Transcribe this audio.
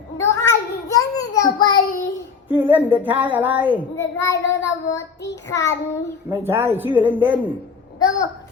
ดูไอ้เจ้าจะไป ชื่อเล่นเด็กชายอะไร เด็กชายโดนระเบิดที่คัน ไม่ใช่ชื่อเล่นเด่น ดู